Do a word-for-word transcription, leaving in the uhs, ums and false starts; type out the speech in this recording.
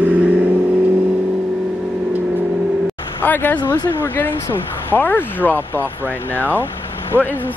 Alright guys, it looks like we're getting some cars dropped off right now. What is